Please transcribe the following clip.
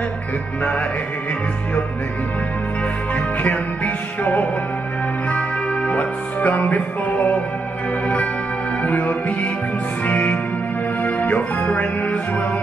Recognize your name. You can be sure what's gone before will be concealed. Your friends will.